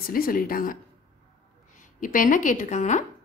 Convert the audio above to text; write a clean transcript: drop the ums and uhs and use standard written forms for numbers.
சொல்லிட்டாங்க. இப்போ என்ன கேட்டிருக்காங்கன்னா,